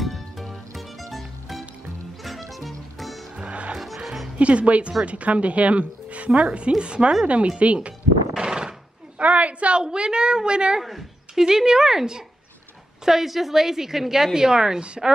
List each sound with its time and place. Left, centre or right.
0.0 s music: centre
2.2 s music: centre
3.3 s music: right
4.4 s a woman's voice: right
7.2 s speech: right
8.4 s a sound: right
9.2 s a sound: right
9.8 s a woman's voice: right
10.8 s a woman's voice: centre
11.3 s a woman's voice: centre